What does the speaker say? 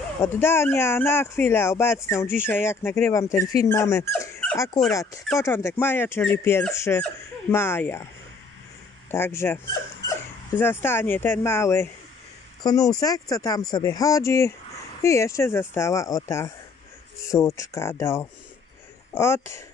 Oddania. Na chwilę obecną, dzisiaj jak nagrywam ten film, mamy akurat początek maja, czyli 1 maja. Także zostanie ten mały konusek, co tam sobie chodzi, i jeszcze została ota suczka do